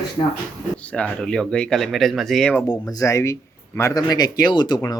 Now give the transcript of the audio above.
સારું લ્યો, ગઈકાલે મેરેજમાં જઈ આવ્યા, બહુ મજા આવી. મારે તમને કંઈ કેવું હતું પણ.